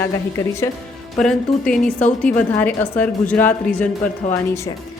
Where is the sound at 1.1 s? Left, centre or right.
Centre.